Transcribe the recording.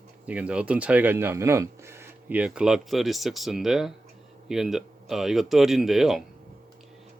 이게 이제 어떤 차이가 있냐면은 이게 글락 36인데 이건 이제 이거 30인데요.